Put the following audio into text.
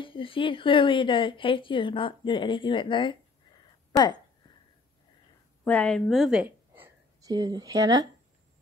You see clearly the K2 is not doing anything right there, but when I move it to Hannah,